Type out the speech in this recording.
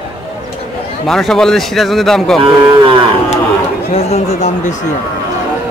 মানুষরা বলে যে সিরাজগঞ্জের দাম কম। সিরাজগঞ্জের দাম বেশি।